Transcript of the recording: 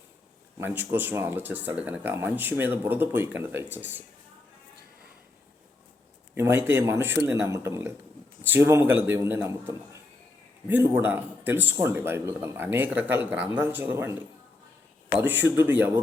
మంచి కోసం ఆలోచిస్తాడు కనుక ఆ మనిషి మీద బురద పోయకండి దయచేసి. మేమైతే మనుషుల్ని నమ్మటం లేదు, జీవము గల దేవుణ్ణి నమ్ముతున్నాం. మీరు కూడా తెలుసుకోండి బైబిల్ గ్రంథం, అనేక రకాల గ్రంథాలు చదవండి. పరిశుద్ధుడు ఎవరు?